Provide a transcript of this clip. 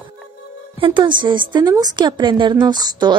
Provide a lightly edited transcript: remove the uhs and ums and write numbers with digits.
Entonces, tenemos que aprendernos todas.